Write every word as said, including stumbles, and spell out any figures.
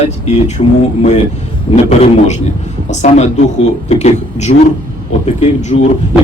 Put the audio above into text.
І чому ми непереможні. А саме духу таких джур, отаких джур.